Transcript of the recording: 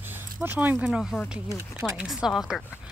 But I'm gonna hurt you playing soccer.